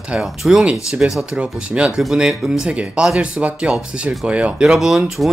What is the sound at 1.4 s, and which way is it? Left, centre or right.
Speech, right.